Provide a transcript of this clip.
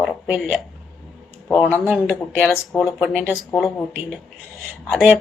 ഉറപ്പില്ല. പോണമെന്നുണ്ട്. കുട്ടികളെ സ്കൂള്, പെണ്ണിന്റെ സ്കൂള് പൂട്ടിയില്ല. അത്.